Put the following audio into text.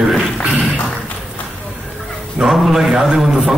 Normal ಆಗಿ ಯಾವುದೇ ಒಂದು.